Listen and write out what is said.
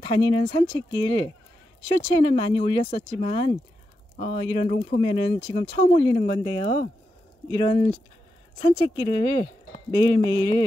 다니는 산책길 쇼츠에는 많이 올렸었지만 이런 롱폼에는 지금 처음 올리는 건데요. 이런 산책길을 매일매일.